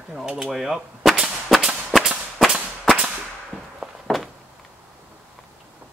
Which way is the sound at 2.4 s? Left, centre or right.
Centre.